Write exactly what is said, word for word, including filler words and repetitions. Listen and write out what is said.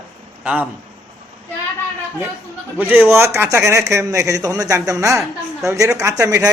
আম। বলছে ও কাঁচা কেন খেয়ে খেয়েছে, তখন তো জানতাম না। তা বলছে এটা কাঁচা মিঠাই।